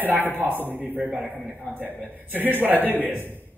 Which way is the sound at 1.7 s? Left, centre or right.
Right.